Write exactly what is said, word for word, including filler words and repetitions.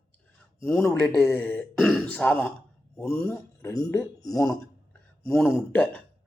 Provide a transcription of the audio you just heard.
மூணு பிளேட்டு சாதம், ஒன்று ரெண்டு மூணு, மூணு முட்டை.